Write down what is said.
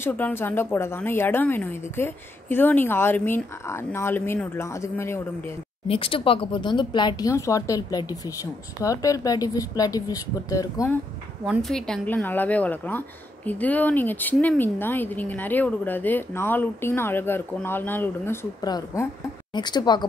விட்டாலும் சண்டை போடாது, ஆனால் இடம் வேணும் இதுக்கு. இதுவும் நீங்கள் 6 மீன் 4 மீன் விடலாம், அதுக்கு மேலேயும் விட முடியாது. நெக்ஸ்ட்டு பார்க்க போகிறது வந்து பிளாட்டியும் ஸ்வாட்டெயில் பிளாட்டி ஃபிஷ்ஷும். ஸ்வாட்டெயில் பிளாட்டி ஃபிஷ் பொறுத்த வரைக்கும் 1 ஃபீட் டேங்கில் நல்லாவே வளர்க்கலாம். இதுவும் நீங்கள் சின்ன மீன் தான், இது நீங்கள் நிறைய விடக்கூடாது. 4 விட்டிங்கன்னா அழகாக இருக்கும். 4 நாள் விடுங்க, சூப்பராக இருக்கும். நெக்ஸ்ட்டு பார்க்க